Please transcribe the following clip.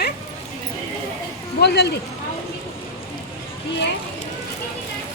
बोल जल्दी. ही आहे.